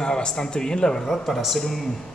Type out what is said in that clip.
Bastante bien, la verdad, para hacer un